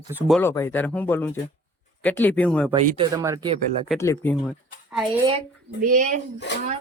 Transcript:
બોલો ભાઈ, તારે શું બોલવું છે? કેટલી ભીમ હોય ભાઈ? એ તો તમારે કે પેલા કેટલી ભીમ હોય? આ 1, 2, 3.